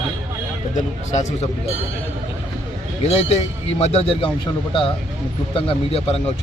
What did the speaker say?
పెద్దలు శాసనసభ్యులు గారు ఏదైతే ఈ మధ్య జరిగే అంశంలో కూడా క్లుప్తంగా మీడియా పరంగా.